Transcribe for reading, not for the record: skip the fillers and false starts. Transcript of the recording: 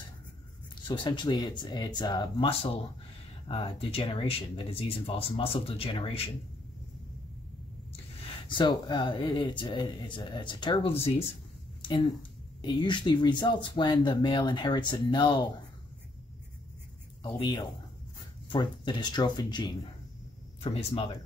So essentially it's a muscle degeneration. The disease involves muscle degeneration. So it's a terrible disease, and it usually results when the male inherits a null allele for the dystrophin gene from his mother.